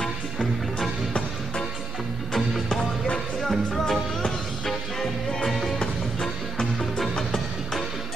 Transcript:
Forget your troubles and dance.